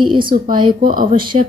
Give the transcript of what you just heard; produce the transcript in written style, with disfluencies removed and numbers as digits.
इस उपाय को अवश्य।